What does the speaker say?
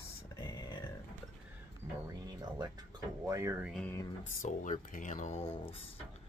And marine electrical wiring, solar panels.